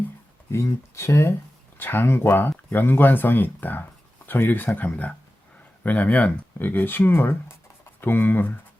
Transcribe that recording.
인체 장과 연관성이 있다. 저는 이렇게 생각합니다. 왜냐하면 이게 식물, 동물,